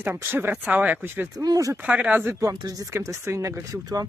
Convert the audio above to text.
Tam przewracała jakoś, więc może parę razy byłam też dzieckiem, to jest co innego, jak się uczyłam.